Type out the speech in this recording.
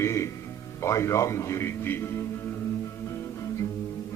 Bayram yeri değil.